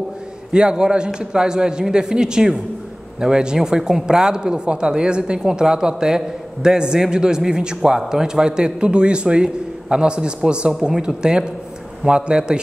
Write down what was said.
E agora a gente traz o Edinho em definitivo. O Edinho foi comprado pelo Fortaleza e tem contrato até dezembro de 2024. Então a gente vai ter tudo isso aí à nossa disposição por muito tempo. Um atleta